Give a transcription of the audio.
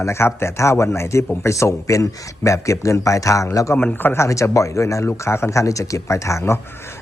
นะครับแต่ถ้าวันไหนที่ผมไปส่งเป็นแบบเก็บเงินปลายทาง แล้วก็มันค่อนข้างที่จะบ่อยด้วยนะลูกค้าค่อนข้างที่จะเก็บปลายทางเนาะ